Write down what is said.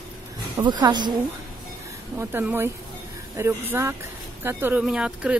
Выхожу. Вот он мой рюкзак, который у меня открыт.